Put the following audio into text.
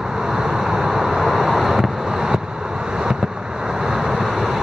(no speech)